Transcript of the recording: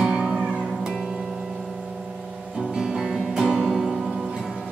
(no speech)